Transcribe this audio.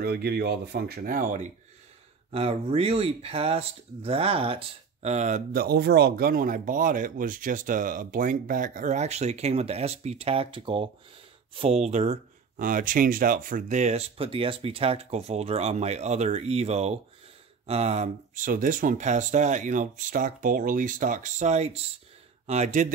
Really give you all the functionality. Really past that, the overall gun when I bought it was just a blank back, or actually it came with the SB Tactical folder, changed out for this, put the SB Tactical folder on my other Evo. So this one past that, you know, stock bolt release, stock sights. I did